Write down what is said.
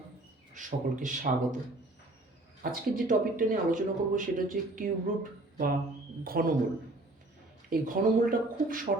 সকলকে স্বাগত। আজকের যে টপিকটা নিয়ে আলোচনা করব সেটা হচ্ছে কিউব রুট বা ঘনমূল। এই ঘনমূলটা খুব শর্ট।